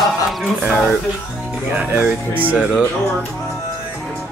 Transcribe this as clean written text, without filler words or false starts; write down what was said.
Alright, we got everything set up.